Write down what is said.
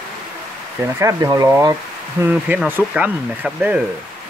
โอเคนะครับ เดี๋ยวเรารอหื้อเผ็ดเฮาสุกกำนะครับเด้อ